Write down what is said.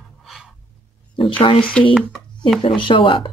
I'm trying to see if it'll show up.